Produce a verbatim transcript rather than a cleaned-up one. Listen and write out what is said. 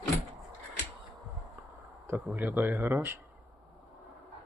Так виглядає гараж.